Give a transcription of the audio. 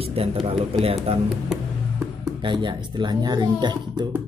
Dan terlalu kelihatan kayak istilahnya ringkeh gitu.